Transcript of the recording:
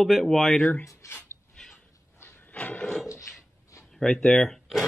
Bit wider right there.